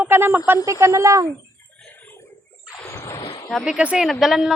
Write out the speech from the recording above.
Ka na, magpanty ka na lang. Sabi kasi, nagdala na lang.